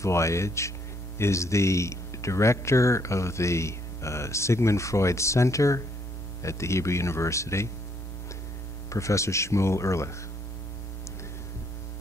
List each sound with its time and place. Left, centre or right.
0.0 s speech: left
8.9 s speech: left